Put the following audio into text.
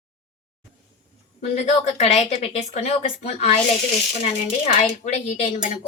ముందుగా ఒక కడాయి అయితే పెట్టేసుకొని ఒక స్పూన్ ఆయిల్ అయితే వేసుకున్నానండి. ఆయిల్ కూడా హీట్ అయింది మనకు.